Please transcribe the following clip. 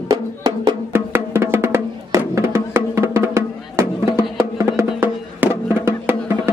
(no speech)